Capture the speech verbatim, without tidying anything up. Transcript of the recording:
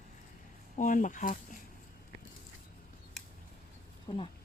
อ่อนบักคัก คุณน่ะ